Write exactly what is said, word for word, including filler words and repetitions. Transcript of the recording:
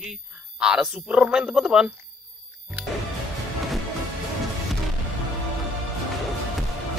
Ada Superman teman-teman.